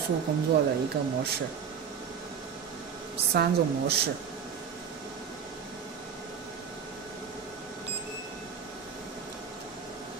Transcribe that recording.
速工作的一个模式，三种模式。